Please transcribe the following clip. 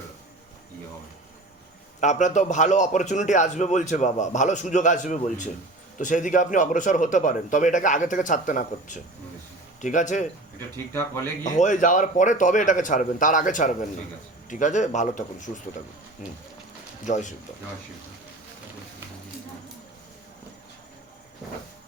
ইয়ে হবে। আপনার তো ভালো অপরচুনিটি আসবে বলছে বাবা, ভালো সুযোগ আসবে বলছে, তো সেই দিকে আপনি অগ্রসর হতে পারেন, তবে এটাকে আগে থেকে ছাড়তে না করছে। বুঝেছি। ঠিক আছে? এটা ঠিকঠাক হলে গিয়ে হয়ে যাওয়ার পরে তবে এটাকে ছাড়বেন, তার আগে ছাড়বেন না। ঠিক আছে। ঠিক আছে, ভালো থাকুন, সুস্থ থাকুন। জয় শিব। জয় শিব।